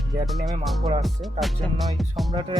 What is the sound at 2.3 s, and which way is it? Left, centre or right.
Speech, centre.